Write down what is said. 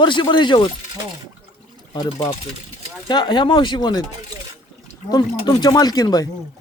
वर्षभर ह्याच्यावर? अरे बापरे. ह्या मावशी कोण आहेत? तुमच्या मालकीन बाई?